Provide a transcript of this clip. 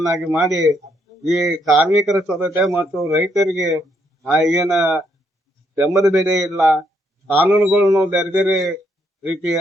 ಮಾಡಿ ಈ ಕಾರ್ಮಿಕರ ಸೌಲಭ್ಯ ಮತ್ತು ರೈತರಿಗೆ ಏನ ಬೆಂಬಲ ಬೆಲೆ ಇಲ್ಲ, ಕಾನೂನುಗಳನ್ನು ಬೇರೆ ಬೇರೆ ರೀತಿಯ.